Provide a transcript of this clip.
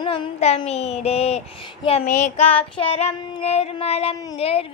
तमीडे। यमेकाक्षरं निर्मलं।